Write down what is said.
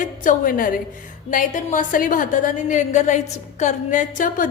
चव येणार आहे. नाहीतर मसाले भातात आणि निलंगा राईस करण्याच्या.